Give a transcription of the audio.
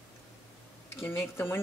You can make the